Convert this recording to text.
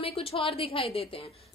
हमें कुछ और दिखाई देते हैं।